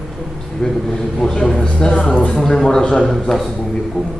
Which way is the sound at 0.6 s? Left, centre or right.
Centre.